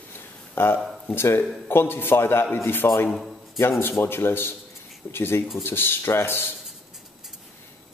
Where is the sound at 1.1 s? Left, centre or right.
Left.